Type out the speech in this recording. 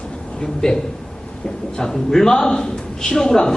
600. 자, 그럼 얼마? 킬로그램.